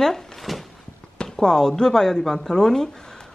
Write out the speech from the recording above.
Qua ho due paia di pantaloni.